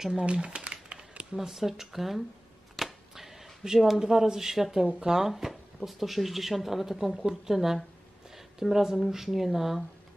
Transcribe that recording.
Jeszcze mam maseczkę. Wzięłam dwa razy światełka po 160, ale taką kurtynę. Tym razem już nie na.